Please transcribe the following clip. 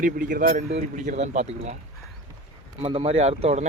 பிடிக்கிறதா ரெண்டு வரி பிடிக்கிறதான்னு பார்த்துக்கிடுவோம். நம்ம இந்த மாதிரி அறுத்த உடனே.